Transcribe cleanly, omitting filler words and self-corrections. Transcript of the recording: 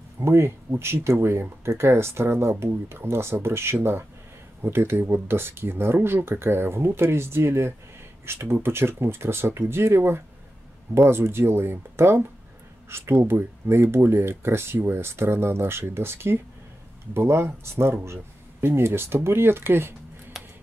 Мы учитываем, какая сторона будет у нас обращена вот этой вот доски наружу, какая внутрь изделия. И чтобы подчеркнуть красоту дерева, базу делаем там, чтобы наиболее красивая сторона нашей доски была снаружи. В примере с табуреткой.